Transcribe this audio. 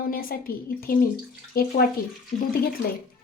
बनवण्यासाठी इथे मी एक वाटी दूध घेतलंय.